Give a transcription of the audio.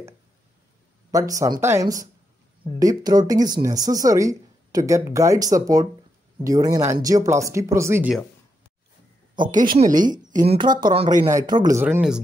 But sometimes deep throating is necessary to get guide support during an angioplasty procedure. Occasionally, intracoronary nitroglycerin is